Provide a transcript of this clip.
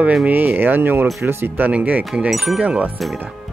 뱀이 애완용으로 기를 수 있다는 게 굉장히 신기한 것 같습니다.